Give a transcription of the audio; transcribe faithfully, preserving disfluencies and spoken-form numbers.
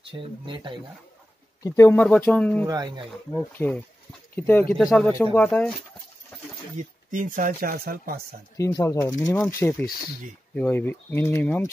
छह नेट आएगा। कितने उम्र बच्चों? पूरा आएगा ये। ओके, कितने कितने साल बच्चों को आता है? ये तीन साल, चार साल, पाँच साल। तीन साल से मिनिमम छः पीस। जी। ఇగో ఇవి మినిమం.